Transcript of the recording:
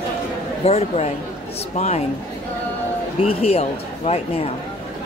Vertebrae, spine, be healed right now.